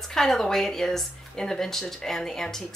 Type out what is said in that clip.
It's kind of the way it is in the vintage and the antique.